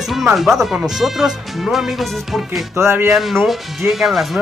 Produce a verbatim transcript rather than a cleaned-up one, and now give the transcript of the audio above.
Un malvado con nosotros. No, amigos, es porque todavía no llegan las nuevas.